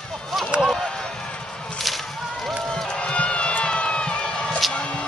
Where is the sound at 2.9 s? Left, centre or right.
Left.